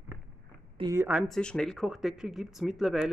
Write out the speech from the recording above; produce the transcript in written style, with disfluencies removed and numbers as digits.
Die AMC Schnellkochdeckel gibt es mittlerweile